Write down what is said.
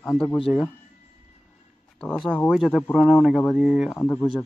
अंदर घुस जाएगा। थोड़ा सा हो ही जाता है, पुराना होने के बाद ये अंदर घुस जाता है।